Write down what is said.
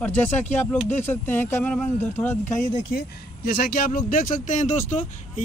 और जैसा कि आप लोग देख सकते हैं, कैमरामैन उधर थोड़ा दिखाइए, देखिए जैसा कि आप लोग देख सकते हैं दोस्तों,